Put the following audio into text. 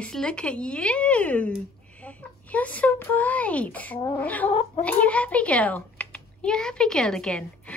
Look at you. You're so bright. Are you happy girl? You're a happy girl again.